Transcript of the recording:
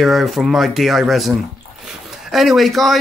from my DI resin. Anyway, guys,